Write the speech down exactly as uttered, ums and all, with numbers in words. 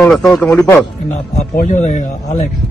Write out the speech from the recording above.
Del Estado de Tamaulipas. En apoyo de Alex.